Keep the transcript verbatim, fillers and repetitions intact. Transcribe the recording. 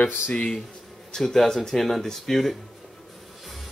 F C twenty ten Undisputed.